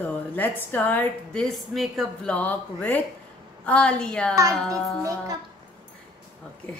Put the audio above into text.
So let's start this makeup vlog with Alia. Start this makeup. Okay.